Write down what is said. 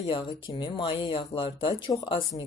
Yağı kimi maye yağlarda çox az.